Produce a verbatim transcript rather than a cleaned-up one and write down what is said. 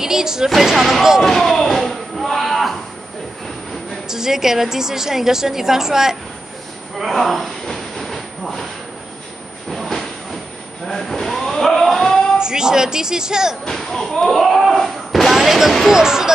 力值非常的够，直接给了 D C 陈一个身体翻摔。举起了 D C 陈，来了一个坐式的。